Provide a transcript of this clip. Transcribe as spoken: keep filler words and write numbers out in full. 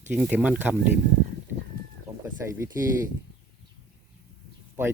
กิ่งที่มันค้ำดิน ผมก็ใส่วิธี ปล่อย